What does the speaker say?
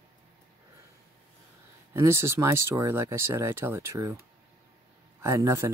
And this is my story. Like I said, I tell it true. I had nothing.